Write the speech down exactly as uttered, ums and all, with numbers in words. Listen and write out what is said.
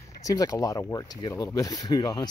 It seems like a lot of work to get a little bit of food, honestly.